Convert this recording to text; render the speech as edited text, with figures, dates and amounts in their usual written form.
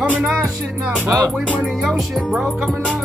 Come in our shit now, bro. We winning your shit, bro. Come in our